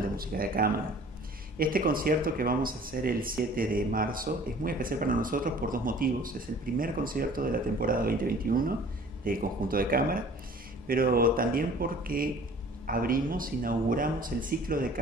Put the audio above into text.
De Música de Cámara. Este concierto que vamos a hacer el 7 de marzo es muy especial para nosotros por dos motivos. Es el primer concierto de la temporada 2021 del conjunto de cámara, pero también porque abrimos, inauguramos el ciclo de